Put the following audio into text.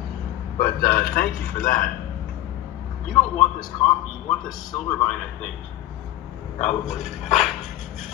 But thank you for that. You don't want this coffee. You want this Silvervine, I think. Probably.